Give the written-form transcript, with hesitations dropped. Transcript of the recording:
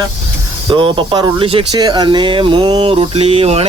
તો પપ્પા રોટલી શેકશે અને હું રોટલી વણે.